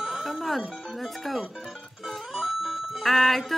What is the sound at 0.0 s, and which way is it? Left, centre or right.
Music, centre.